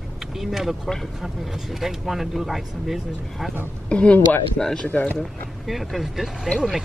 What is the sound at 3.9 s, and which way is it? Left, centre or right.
Speech, left.